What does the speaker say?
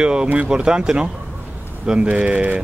Muy importante, ¿no? Donde